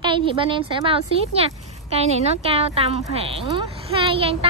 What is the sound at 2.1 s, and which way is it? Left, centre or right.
A woman's voice, centre.